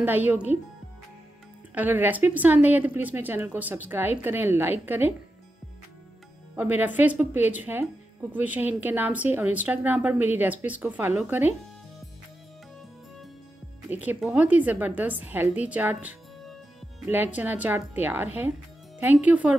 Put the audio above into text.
आई होगी। अगर रेसिपी पसंद आई है तो प्लीज़ मेरे चैनल को सब्सक्राइब करें, लाइक करें और मेरा फेसबुक पेज है कुक विद शाहीन के नाम से और इंस्टाग्राम पर मेरी रेसिपीज़ को फॉलो करें। देखिए बहुत ही ज़बरदस्त हेल्दी चाट, ब्लैक चना चाट तैयार है। Thank you for।